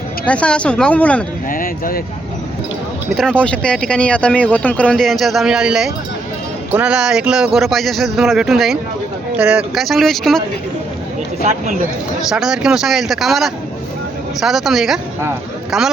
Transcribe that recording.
नाही, सांगा, असं मागून बोला ना तुम्ही. नाही नाही, जाऊ दे. मित्रांनो, पाहू शकता या ठिकाणी आता मी गौतम करवंदे यांच्या दावणीला आलेला आहे. कोणाला एकलं गोरं पाहिजे असेल तर तुम्हाला भेटून जाईल. तर काय सांगली याची किंमत? याची 60 म्हणलं. 60,000 किंमत सांगायला. तर कामाला 6 दातामध्ये आहे का? हा. कामाला.